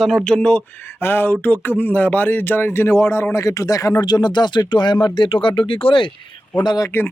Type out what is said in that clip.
জন্য একটু বাড়ির যারা যিনি ওনার ওনাকে একটু দেখানোর জন্য জাস্ট একটু হ্যামার দিয়ে টোকাটুকি করে ওনারা কিন্তু।